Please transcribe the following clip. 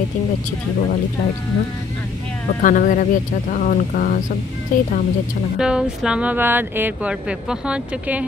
I think अच्छी थी वो वाली फ़्लाइट ना, और खाना वगैरह भी अच्छा था उनका, सब सही था, मुझे अच्छा लगा। लोग इस्लामाबाद एयरपोर्ट पे पहुंच चुके।